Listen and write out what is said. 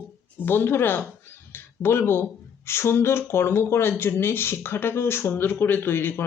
বন্ধুরা, বলবো সুন্দর কর্ম করার জন্যে শিক্ষাটাকেও সুন্দর করে তৈরি করা।